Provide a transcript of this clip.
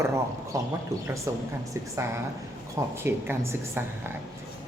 รอบของวัตถุประสงค์การศึกษา ขอบเขตการศึกษา